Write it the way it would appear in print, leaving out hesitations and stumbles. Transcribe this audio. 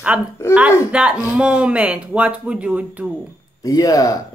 At that moment, what would you do? Yeah.